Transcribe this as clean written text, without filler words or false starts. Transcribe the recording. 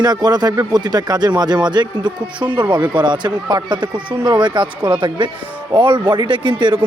করা থাকবে প্রতিটা কাজের মাঝে মাঝে, কিন্তু খুব সুন্দরভাবে করা আছে এবং পাটটাতে খুব সুন্দরভাবে কাজ করা থাকবে। অল বডিটা কিন্তু এরকম।